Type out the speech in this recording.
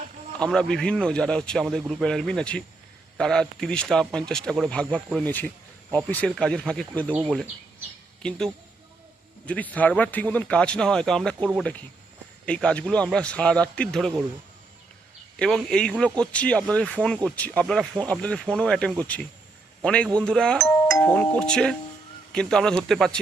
আমরা বিভিন্ন যারা হচ্ছে আমাদের গ্রুপের অ্যাডমিন আছি, তারা 30টা 50টা করে ভাগ ভাগ করে নিয়েছি, অফিসের কাজের ফাঁকে করে দেবো বলে। কিন্তু যদি সার্ভার ঠিক মতন কাজ না হয় তো আমরা করবোটা কি? এই কাজগুলো আমরা সারা রাত্রির ধরে করব এবং এইগুলো করছি, আপনাদের ফোন করছি, আপনাদের ফোনও অ্যাটেন্ড করছি। অনেক বন্ধুরা ফোন করছে কিন্তু আমরা ধরতে পারছি।